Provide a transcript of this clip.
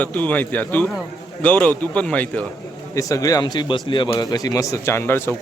तू माहिती आहे, तू गौरव, तू पण माहिती आहे. हे सगळे आमची बसली आहे बघा कशी मस्त चांडाळ चौक.